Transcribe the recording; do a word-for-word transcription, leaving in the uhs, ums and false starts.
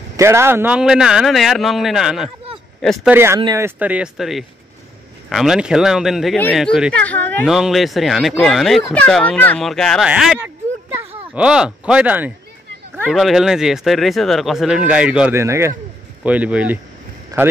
केटा हो, नङले नहान न यार, नङले नहान, यसरी हान्ने हो, यसरी यसरी। हामीलाई नि खेल्न आउँदैन थियो कि म्याकुरी, नङले यसरी हानेको हाने, खुट्टा औँला मर्काएर ह्याट हो। खै त अनि फुटबल खेल्ने चाहिँ यस्तरी रहेछ, तर कसैले पनि गाइड गर्दैन क्या पहिले पहिले। खालि।